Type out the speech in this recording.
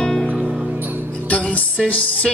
Entonces.